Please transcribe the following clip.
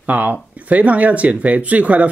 好，肥胖要减肥最快的。